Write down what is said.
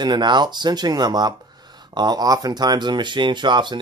In and out, cinching them up. Oftentimes in machine shops and